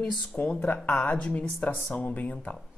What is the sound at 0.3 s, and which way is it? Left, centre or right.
Speech, left.